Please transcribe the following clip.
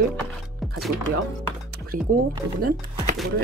가지고 있고요. 그리고 이거는 이거를.